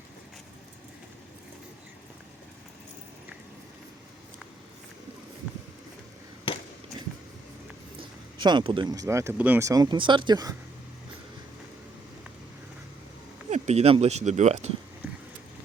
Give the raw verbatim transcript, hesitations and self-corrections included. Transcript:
Що ми подивимося? Давайте подивимося на концертів. І підійдемо ближче до бювету.